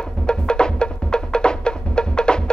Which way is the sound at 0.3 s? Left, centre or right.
Left.